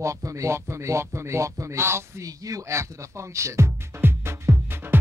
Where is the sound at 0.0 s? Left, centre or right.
Right.